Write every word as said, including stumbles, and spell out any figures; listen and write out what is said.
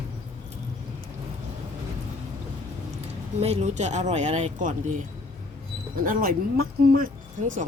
ไม่รู้จะอร่อยอะไรก่อนดี มันอร่อยมาก ๆ ทั้งสอง